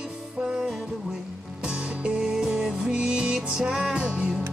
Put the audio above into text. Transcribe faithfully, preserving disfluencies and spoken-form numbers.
Find a way every time you.